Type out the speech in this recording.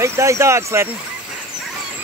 Great day dog sledding.